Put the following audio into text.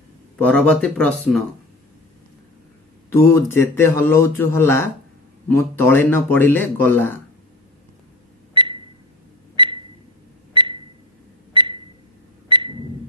ପରବର୍ତ୍ତୀ ପ୍ରଶ୍ନ, ତୁ ଯେତେ ହଲଉଛୁ ହଲା, ମୁଁ ତଳେ ନ ପଡ଼ିଲେ ଗଲା।